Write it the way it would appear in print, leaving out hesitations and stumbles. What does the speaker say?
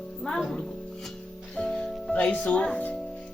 Rice.